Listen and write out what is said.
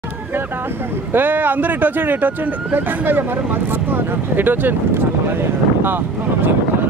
ఏ అందరూ ఇటు వచ్చేయండి, ఇటు వచ్చేయండి, ఇటు వచ్చేయండి.